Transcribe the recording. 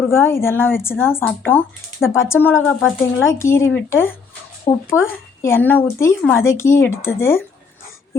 ஊறுகாய் இதெல்லாம் வச்சு தான் சாப்பிட்டோம். இந்த பச்சை மிளகா பார்த்திங்களா, கீறி விட்டு உப்பு எண்ணெய் ஊற்றி வதக்கி எடுத்தது.